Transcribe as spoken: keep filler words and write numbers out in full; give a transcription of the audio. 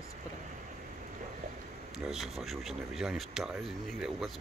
Hospoda. Já jsem fakt v životě neviděl ani v televizi, nikde vůbec.